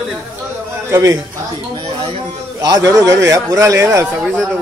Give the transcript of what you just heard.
कभी हाँ जरूर जरूर यार, पूरा लेना सभी से तो।